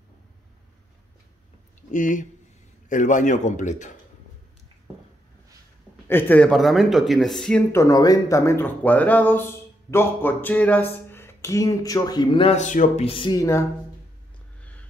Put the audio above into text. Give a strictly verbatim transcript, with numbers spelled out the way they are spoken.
Y el baño completo. Este departamento tiene ciento noventa metros cuadrados, dos cocheras, quincho, gimnasio, piscina.